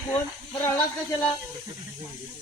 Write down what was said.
कोण? मग रडलास कशाला?